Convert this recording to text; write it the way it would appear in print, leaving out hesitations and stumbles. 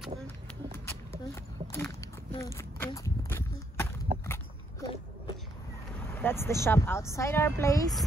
That's the shop outside our place.